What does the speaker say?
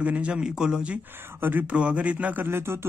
Organism, ecology और रिप्रो, अगर इतना कर लेते हो तो।